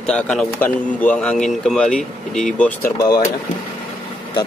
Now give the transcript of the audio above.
Kita akan lakukan buang angin kembali di booster bawahnya. Kita